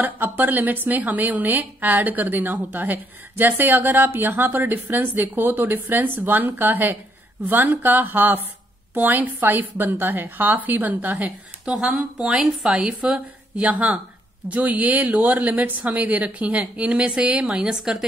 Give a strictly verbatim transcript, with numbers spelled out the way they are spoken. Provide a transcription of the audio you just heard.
अपर limits में हमें उन्हें ऐड कर देना होता है। जैसे अगर आप यहां पर डिफरेंस देखो तो डिफरेंस वन का है, वन का half point five बनता है, हाफ ही बनता है। तो हम पॉइंट फाइव यहां जो ये लोअर लिमिट्स हमें दे रखी हैं इनमें से माइनस करते।